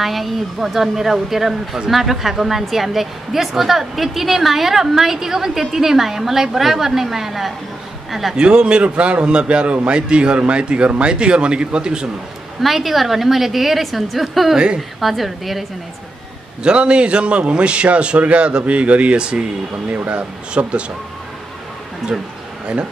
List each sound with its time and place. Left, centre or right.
0.0 s a woman's voice: centre
8.4 s a man's voice: right
12.6 s a woman's voice: centre
16.6 s a man's voice: right
19.9 s speech: right